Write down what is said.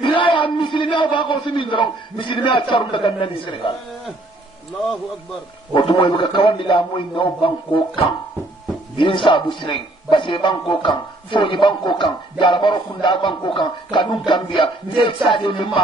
Biriŋ a ye misilimeyaa fo a ko simiŋ doroŋ, misilimeyaa carunta Gambia niŋ Senegal. Allahu akbar. Wo tumoo i buka kawandi la moyi noo bankoo kaŋ. Biriŋ Saabu Sireŋ, Basse bankoo kaŋ, Fooɲi bankoo kaŋ, Jaara Baro Kunda bankoo kaŋ, ka duŋ Gambia, nte saatee miŋ maŋ